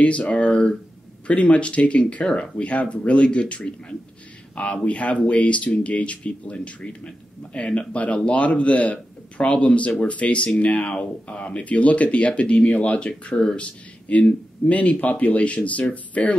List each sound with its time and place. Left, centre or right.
0.0 s a man's voice: left
4.8 s a man's voice: left
13.3 s speech: centre
13.6 s a man's voice: left